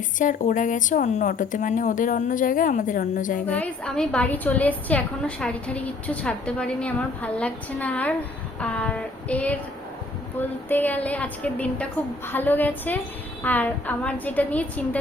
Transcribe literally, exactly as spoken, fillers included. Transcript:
এসছে আর ওরা গেছে অন্য অটোতে, মানে ওদের অন্য জায়গায়, আমাদের অন্য জায়গায়। গাইজ, আমি বাড়ি চলে এসেছি, এখনও শাড়ি ঠাড়ি কিচ্ছু ছাড়তে পারিনি, আমার ভাল লাগছে না আর। আর এর বলতে গেলে আজকের দিনটা খুব ভালো গেছে। আর আমার যেটা নিয়ে চিন্তা।